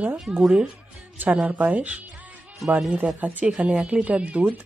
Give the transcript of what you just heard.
গুড়ের ছানার পায়েস বানিয়ে দেখাচ্ছি। এখানে 1 লিটার দুধ।